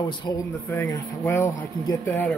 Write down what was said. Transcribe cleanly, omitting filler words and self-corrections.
I was holding the thing, I thought, well, I can get that, or